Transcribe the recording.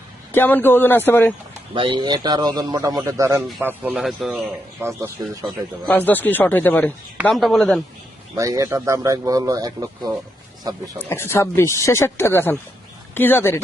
কেমন কি ওজন আসতে পারে? ভাই, এটার ওজন মোটামুটি ধরেন 5 মনে হয়তো 5-10 কেজি শর্ট হইতে পারে। 5-10 কেজি শর্ট হইতে পারে। দামটা বলে দেন। ভাই, এটার দাম রাখবো হলো 1,26,000। 126। শেষ একটা দেখান, কি জাতের এটা?